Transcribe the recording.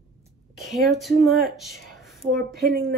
care too much for pinning.